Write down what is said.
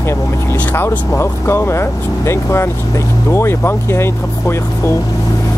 Hebben om met jullie schouders omhoog te komen. Hè? Dus denk eraan dat je een beetje door je bankje heen trapt voor je gevoel.